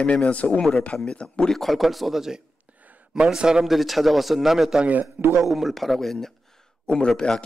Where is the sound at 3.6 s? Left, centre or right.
Centre.